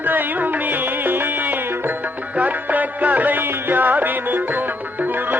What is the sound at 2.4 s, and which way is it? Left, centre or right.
Music, right.